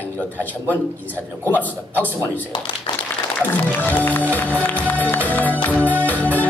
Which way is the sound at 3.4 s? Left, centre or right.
Left.